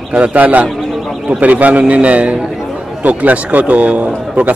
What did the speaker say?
Κατά τα άλλα, το περιβάλλον είναι το κλασικό, το.